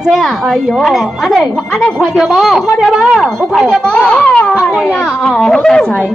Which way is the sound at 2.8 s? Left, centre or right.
Centre.